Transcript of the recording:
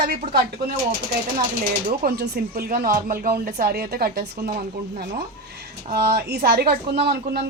అవి ఇప్పుడు కట్టుకునే ఓపిక అయితే నాకు లేదు. కొంచెం సింపుల్గా నార్మల్గా ఉండే శారీ అయితే కట్టేసుకుందాం అనుకుంటున్నాను. ఈ శారీ కట్టుకుందాం అనుకున్నాను.